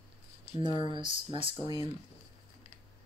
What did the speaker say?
Nervous, masculine.